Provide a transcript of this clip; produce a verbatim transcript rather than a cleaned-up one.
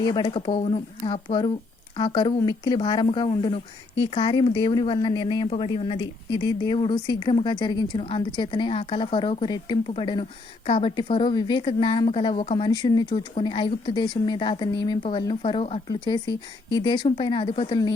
వేయబడకపోవును. ఆ పరువు ఆ కరువు మిక్కిలి భారముగా ఉండును. ఈ కార్యము దేవుని వలన నిర్ణయింపబడి ఉన్నది. ఇది దేవుడు శీఘ్రముగా జరిగించును. అందుచేతనే ఆ కల ఫరోకు రెట్టింపబడెను. కాబట్టి ఫరో వివేక జ్ఞానము గల ఒక మనుష్యుని చూచుకొని ఐగుప్తు దేశం మీద అతని నియమింపవలెను. ఫరో అట్లు చేసి ఈ దేశం పైన అధిపతులను.